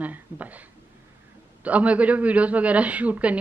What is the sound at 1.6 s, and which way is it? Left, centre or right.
A woman's voice, centre.